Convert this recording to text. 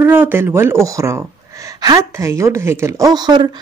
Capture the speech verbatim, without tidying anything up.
تلو الأخرى حتى ينهك الآخر.